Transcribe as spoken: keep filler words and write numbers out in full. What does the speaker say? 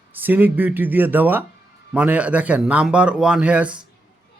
Scenic beauty দিয়ে দেওয়া। মানে দেখেন, number one has.